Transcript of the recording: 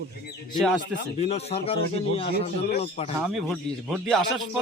সে আসতেছে। বিনোদ সরকার ওকে নিয়ে আসার জন্য লোক পাঠায়। হ্যাঁ, আমি ভোট দিয়েছি। ভোট দিয়ে আসার পর।